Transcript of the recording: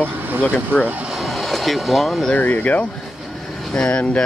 We're looking for a cute blonde. There you go. And